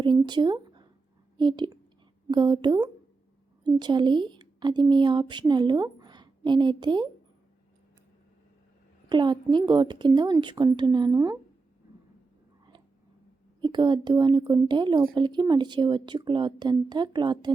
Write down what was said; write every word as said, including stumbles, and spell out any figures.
Inch నీటి goat ఉంచాలి. అది మీ ఆప్షనల్. నేనైతే క్లాత్ని గోటు కింద ఉంచుకుంటున్నాను. మీకు వద్దు అనుకుంటే లోపలికి మడిచేయవచ్చు క్లాత్ అంతా. క్లాత్.